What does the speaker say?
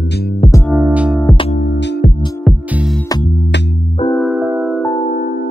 (no speech)